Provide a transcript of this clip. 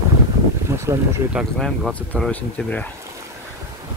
Мы с вами уже и так знаем, 22 сентября.